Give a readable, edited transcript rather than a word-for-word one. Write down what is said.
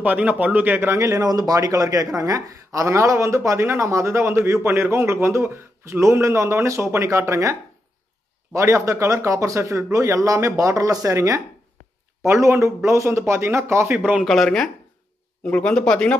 பார்த்தீங்கன்னா பல்லு கேட்குறாங்க, இல்லைன்னா வந்து பாடி கலர் கேட்குறாங்க. அதனால் வந்து பார்த்தீங்கன்னா நம்ம அதுதான் வந்து வியூ பண்ணியிருக்கோம். உங்களுக்கு வந்து லூம்லேருந்து வந்தவொடனே ஷோ பண்ணி காட்டுறேங்க. Body of the colour copper sulphate blue, எல்லாமே பார்டர்லெஸ் சாரீங்க. பல்லு அண்ட் ப்ளவுஸ் வந்து பார்த்தீங்கன்னா காஃபி ப்ரௌன் கலருங்க. உங்களுக்கு வந்து பார்த்தீங்கன்னா.